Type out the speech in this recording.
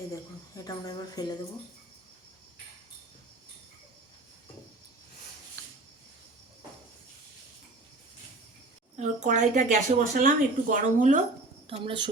এই দেখুন, এটা আমরা এবার ফেলে দেবো। এবার কড়াইটা গ্যাসে বসালাম, একটু গরম হলো, তো আমরা।